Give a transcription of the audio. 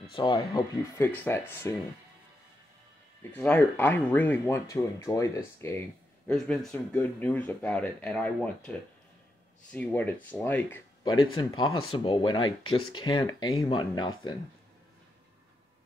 And so I hope you fix that soon. Because I really want to enjoy this game. There's been some good news about it, and I want to see what it's like. But it's impossible when I just can't aim on nothing.